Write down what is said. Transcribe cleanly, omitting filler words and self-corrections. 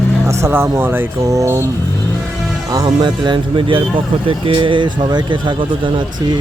আসসালামু আলাইকুম। আহমেদ ল্যান্ড মিডিয়ার পক্ষ থেকে সবাইকে স্বাগত জানাচ্ছি।